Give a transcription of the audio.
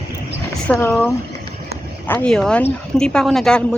So, ayun. Hindi pa ako nag-aalmusal.